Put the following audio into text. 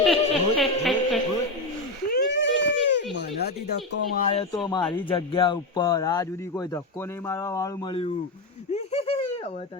ભૂત, ભૂત, ભૂત. મનાથી ધક્કો માર્યો તો મારી જગ્યા ઉપર. આજ સુધી કોઈ ધક્કો નહીં મારવા વાળું મળ્યું. હવે.